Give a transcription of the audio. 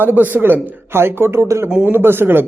ബസ്സുകളും ഹൈക്കോർട്ട് റൂട്ടിൽ 3 ബസ്സുകളും.